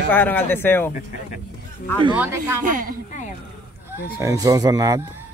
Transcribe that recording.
Pasaron al deseo. ¿A dónde, cama? En Sonsonate.